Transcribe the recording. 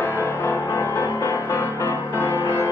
(no speech)